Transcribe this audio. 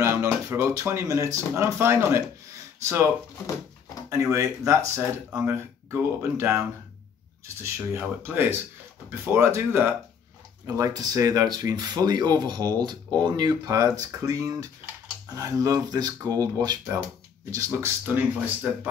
Around on it for about 20 minutes and I'm fine on it. So anyway, that said, I'm going to go up and down just to show you how it plays. But before I do that, I'd like to say that it's been fully overhauled, all new pads, cleaned, and I love this gold wash belt. It just looks stunning if I step back.